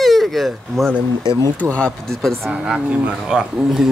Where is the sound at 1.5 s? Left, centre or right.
Left.